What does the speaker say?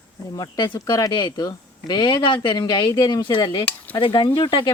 ಮೊಟ್ಟೆ ಸುಕ್ಕ ರೆಡಿ ಆಯಿತು. ಬೇಗ ಆಗ್ತದೆ ನಿಮಗೆ 5 ನಿಮಿಷದಲ್ಲಿ. ಮತ್ತು ಗಂಜಿ ಊಟಕ್ಕೆ.